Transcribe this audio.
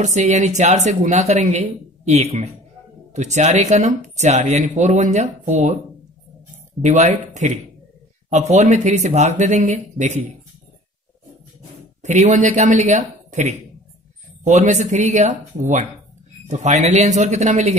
से यानी 4 से गुना करेंगे 1 में, तो 4 1 का नम 4, यानी 4 1 जा 4 डिवाइड 3। अब 4 में 3 से भाग दे देंगे, देखिए 3 1 जा क्या मिल गया 3, 4 में से 3 गया 1, तो फाइनली आंसर कितना मिल गया?